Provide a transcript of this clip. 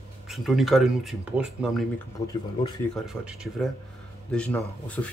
Sunt unii care nu țin post, n-am nimic împotriva lor, fiecare face ce vrea. Deci na, o să fie.